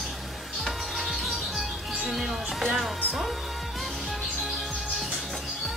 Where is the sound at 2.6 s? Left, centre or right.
Centre.